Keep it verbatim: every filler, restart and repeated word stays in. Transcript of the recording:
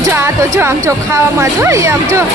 જો આ તો જો આમ જો ખાવામાં જો એ આમ જો.